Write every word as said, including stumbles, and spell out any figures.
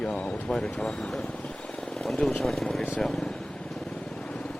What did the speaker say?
어, 오토바이를 잡았는데 언제 도착할지 모르겠어요.